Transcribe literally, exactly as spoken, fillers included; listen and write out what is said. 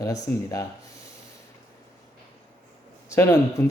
그렇습니다. 저는 군대